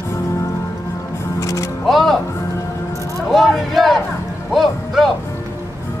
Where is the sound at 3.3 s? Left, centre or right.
Centre.